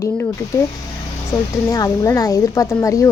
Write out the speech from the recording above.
அப்படின்னு விட்டுட்டு சொல்லிட்டு இருந்தேன். அதுக்குள்ளே நான் எதிர்பார்த்த மாதிரியே.